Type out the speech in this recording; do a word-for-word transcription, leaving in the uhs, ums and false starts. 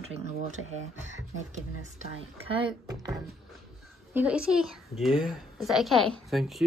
Drink the water here. They've given us Diet Coke and you got your tea? Yeah. Is it okay? Thank you.